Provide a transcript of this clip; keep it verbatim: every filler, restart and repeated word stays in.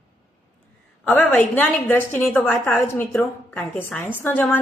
હવે વૈજ્ઞાનિક દ્રષ્ટિની તો વાત આવે જ મિત્રો, કારણ કે સાયન્સનો જમાનો.